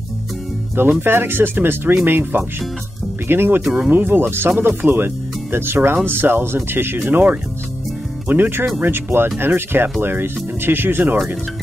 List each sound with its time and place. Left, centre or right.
0.7 s speech: right